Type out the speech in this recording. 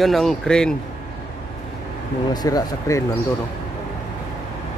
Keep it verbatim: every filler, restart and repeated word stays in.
Yun ang crane. Mga sira sa crane nandun, no?